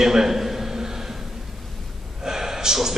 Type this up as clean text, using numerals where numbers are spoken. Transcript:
Insieme.